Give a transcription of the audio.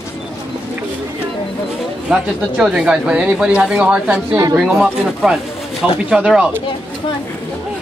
Not just the children, guys, but anybody having a hard time seeing, bring them up in the front. Help each other out.